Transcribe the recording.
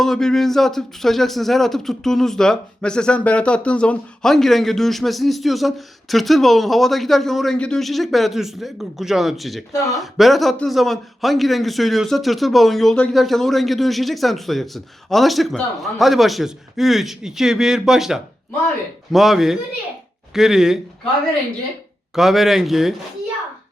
Birbirinize atıp tutacaksınız. Her atıp tuttuğunuzda mesela sen Berat'a attığın zaman hangi renge dönüşmesini istiyorsan tırtıl balon havada giderken o renge dönüşecek, Berat'ın üstüne kucağına düşecek. Tamam. Berat attığı zaman hangi rengi söylüyorsa tırtıl balon yolda giderken o renge dönüşecek, sen tutacaksın. Anlaştık mı? Tamam, anlaştık. Hadi başlıyoruz. 3, 2, 1 başla. Mavi. Mavi, gri, Kahverengi. kahverengi, Siyah.